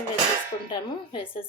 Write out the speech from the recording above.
వేసేసుకుంటాము. వేసేసి.